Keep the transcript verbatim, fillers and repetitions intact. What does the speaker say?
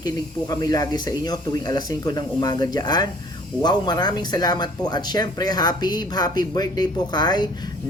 Kinig po kami lagi sa inyo tuwing alas singko ng umaga dyan. Wow, maraming salamat po at syempre happy happy birthday po kay